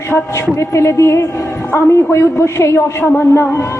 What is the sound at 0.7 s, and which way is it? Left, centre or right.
A woman's voice, left.